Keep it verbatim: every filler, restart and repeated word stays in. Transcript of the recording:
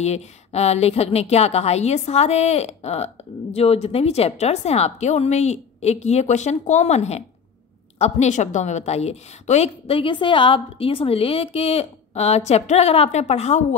लेखक ने क्या कहा। ये सारे जो जितने भी चैप्टर्स हैं आपके, उनमें एक ये क्वेश्चन कॉमन है, अपने शब्दों में बताइए। तो एक तरीके से आप ये समझ लीजिए कि चैप्टर अगर आपने पढ़ा हुआ।